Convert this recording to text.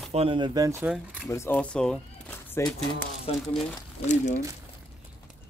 Fun and adventure, but it's also safety. Son, come here. What are you doing?